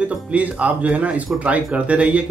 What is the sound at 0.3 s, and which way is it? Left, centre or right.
Speech, right.